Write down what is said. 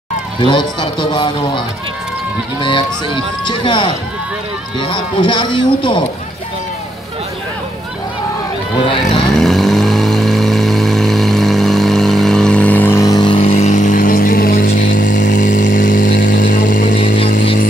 Bylo odstartováno a vidíme, jak se i v Čechách běhá požární útok. Voda je tam. Není to teda úplně nějaký.